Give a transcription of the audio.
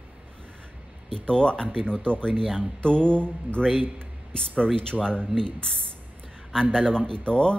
Ito ang tinutukoy niyang two great spiritual needs. Ang dalawang ito